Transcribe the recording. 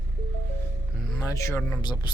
На чорному запустив.